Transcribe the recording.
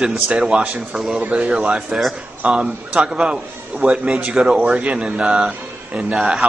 In the state of Washington for a little bit of your life there. Talk about what made you go to Oregon and how